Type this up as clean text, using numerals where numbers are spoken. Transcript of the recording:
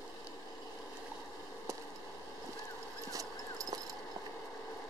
(no speech)